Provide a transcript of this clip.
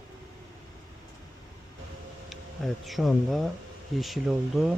Evet, şu anda yeşil oldu.